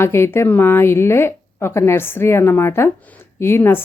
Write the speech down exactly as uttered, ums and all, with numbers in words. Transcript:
నాకైతే మా ఇల్లే ఒక నర్సరీ అన్నమాట. ఈ నర్సరీ.